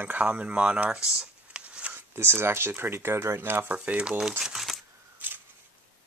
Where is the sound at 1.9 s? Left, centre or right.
Right.